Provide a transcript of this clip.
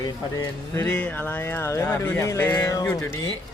ประเด็น ดูดิอะไรอ่ะเอ้ยมาดูนี่แล้ว หยุดเดี๋ยวนี้